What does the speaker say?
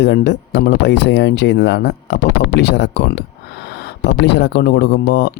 കണ്ട് നമ്മൾ പൈസ ഏൺ ചെയ്യുന്നതാണ്. അപ്പോൾ പബ്ലിഷർ അക്കൗണ്ട് കൊടുക്കുമ്പോൾ.